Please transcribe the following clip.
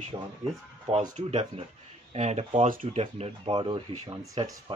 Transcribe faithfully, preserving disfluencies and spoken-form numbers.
Hessian is positive definite, and a positive definite Bardot Hessian satisfies.